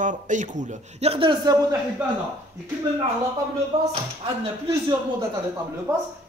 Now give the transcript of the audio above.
اي couleur. يقدر الزبون احبائنا يكمل مع la table basse، عندنا plusieurs modèles تاع les tables basses.